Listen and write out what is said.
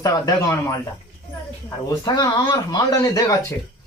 দেখো আমার মালটা, আর ওস্তাগান আমার মালটা নিয়ে দেখাচ্ছে।